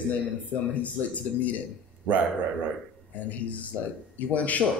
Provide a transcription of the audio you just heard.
Name in the film, and he's late to the meeting. Right. And he's like, "You wearing shorts?"